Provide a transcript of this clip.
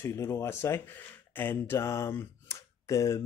Too little, I say. And the